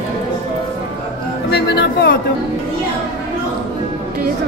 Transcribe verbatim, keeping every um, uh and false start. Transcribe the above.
Tómeme una foto.